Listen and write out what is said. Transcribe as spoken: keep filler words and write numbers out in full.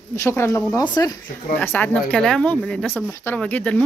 شكرا لابو ناصر. شكرا. اسعدنا بكلامه، من الناس المحترمة جدا.